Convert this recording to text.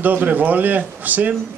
Dobre volje vsem.